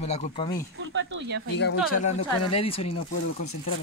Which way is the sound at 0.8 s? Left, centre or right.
Right.